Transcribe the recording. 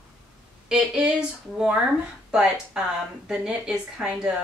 It is warm, but the knit is kind of